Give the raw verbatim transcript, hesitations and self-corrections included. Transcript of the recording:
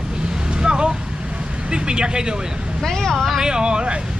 一百块，你物件开到未啦？没有啊。没有哦，来。